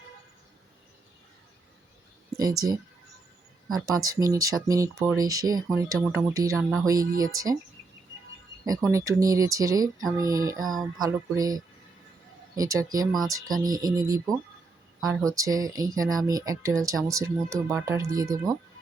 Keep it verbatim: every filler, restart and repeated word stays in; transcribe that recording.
এই যে আর পাঁচ মিনিট সাত মিনিট পর এসে এখন এটা মোটামুটি রান্না হয়ে গিয়েছে। এখন একটু নেড়ে ছেড়ে আমি ভালো করে এটাকে মাঝখানে এনে দিব। আর হচ্ছে এইখানে আমি এক টেবিল চামচের মতো বাটার দিয়ে দেব।